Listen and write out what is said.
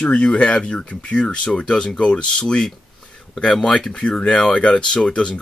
Sure you have your computer so it doesn't go to sleep. Like I have my computer now, I got it so it doesn't